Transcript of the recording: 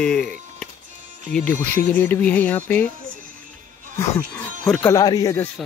ये देखो सिगरेट भी है यहाँ पे और कलारी है जस्ट।